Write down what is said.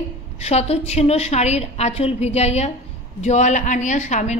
শতচ্ছিন্ন শাড়ির আঁচল ভিজাইয়া জল আনিয়া স্বামীর।